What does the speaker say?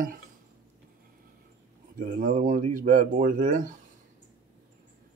Got another one of these bad boys here.